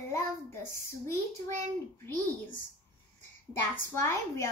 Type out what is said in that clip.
Love the sweet wind breeze. That's why we are